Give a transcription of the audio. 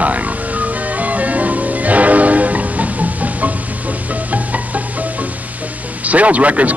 Time. Sales records.